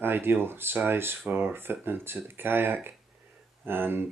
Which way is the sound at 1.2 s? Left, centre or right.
Right.